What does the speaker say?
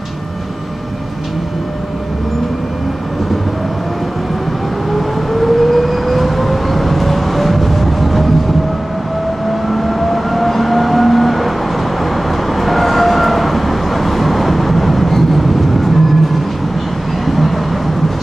(no speech)